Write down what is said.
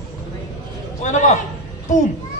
Oh, ano ba? Boom!